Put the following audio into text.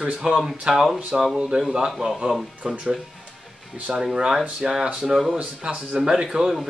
To his hometown, so I will do that. Well, home country. New signing arrives, Yaya Sanogo. Once he passes the medical, he will be